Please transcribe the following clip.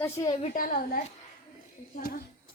तसे विटा लावलाय. चला.